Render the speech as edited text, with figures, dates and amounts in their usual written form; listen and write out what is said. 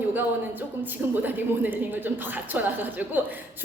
요가원은 조금 지금보다 리모델링을 좀 더 갖춰놔가지고.